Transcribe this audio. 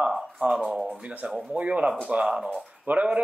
皆さんが思うような、僕は我々。